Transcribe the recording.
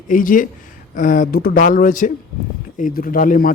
এই যে দুটো ডাল রয়েছে, এই দুটো ডালের।